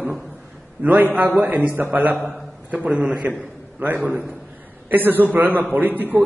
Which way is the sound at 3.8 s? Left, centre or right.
Right.